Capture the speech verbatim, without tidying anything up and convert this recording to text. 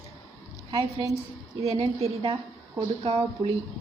Hi friends, இது என்னன்னு தெரியுதா? கொடுக்கா புளி.